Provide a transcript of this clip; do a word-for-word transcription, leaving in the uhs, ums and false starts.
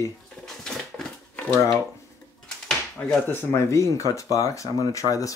We're out. I got this in my Vegan Cuts box. I'm gonna try this.